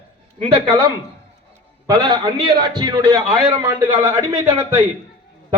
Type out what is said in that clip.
இந்த களம் பல அந்நியர் ஆட்சியினுடைய 1000 ஆண்டு கால அடிமைத்தனத்தை.